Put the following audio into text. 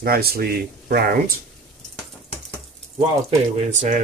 Nicely browned. What I'll do is